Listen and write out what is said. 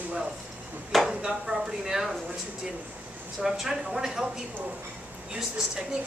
Wealth. People who got property now and the ones who didn't. So I want to help people use this technique.